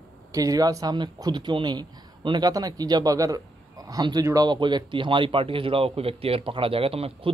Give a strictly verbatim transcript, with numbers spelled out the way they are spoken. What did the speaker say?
केजरीवाल साहब ने खुद क्यों नहीं, उन्होंने कहा था ना कि जब अगर हमसे जुड़ा हुआ कोई व्यक्ति, हमारी पार्टी से जुड़ा हुआ कोई व्यक्ति अगर पकड़ा जाएगा तो मैं खुद।